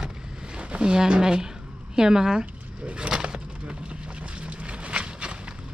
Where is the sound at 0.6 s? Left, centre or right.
Right.